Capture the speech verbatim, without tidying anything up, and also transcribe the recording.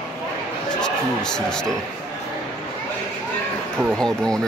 Which is cool to see the stuff. Pearl Harbor on there.